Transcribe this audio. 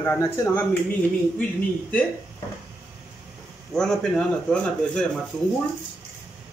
Natie nanga mingi mingi huile mingi te. Wana mpe toza na besoin ya matungulu.